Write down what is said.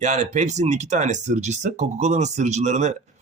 Yani Pepsi'nin iki tane sırcısı Coca-Cola'nın sırcılarını.